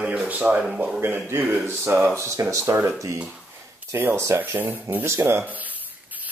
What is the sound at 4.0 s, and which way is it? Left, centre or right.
Speech, right.